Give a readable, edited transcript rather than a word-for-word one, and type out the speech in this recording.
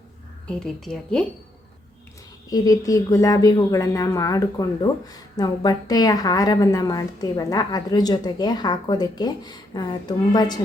ಈ ರೀತಿಯಾಗಿ ಈ ರೀತಿ ಗುಲಾಬಿ ಹೂಗಳನ್ನು ಮಾಡಿಕೊಂಡು ನಾವು ಬಟ್ಟೆಯ ಹಾರವನ್ನು ಮಾಡ್ತೀವಲ್ಲ, ಅದ್ರ ಜೊತೆಗೆ ಹಾಕೋದಕ್ಕೆ ತುಂಬ.